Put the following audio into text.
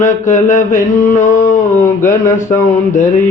కలవెన్నో ఘన సౌందర్య.